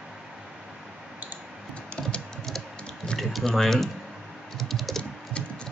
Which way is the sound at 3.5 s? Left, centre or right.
Centre.